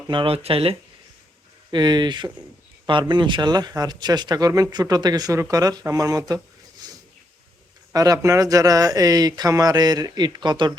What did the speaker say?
আপনারাও চাইলে এই পারবেন ইনশাল্লাহ। আর চেষ্টা করবেন ছোট থেকে শুরু করার আমার মতো। আর আপনারা যারা এই খামারের ইট কত